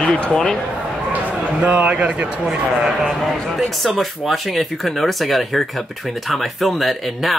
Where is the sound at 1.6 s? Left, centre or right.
Right.